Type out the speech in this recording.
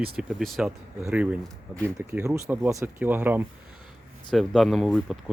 250 гривень один такий груз на 20 кг. Це в даному випадку.